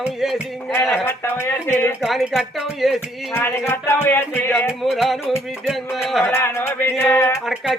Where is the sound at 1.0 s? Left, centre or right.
Left.